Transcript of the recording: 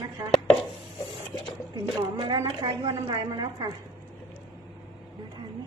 นะคะ กลิ่นหอมมาแล้วนะคะยั่วน้ำลายมาแล้วค่ะ น่าทานไหม?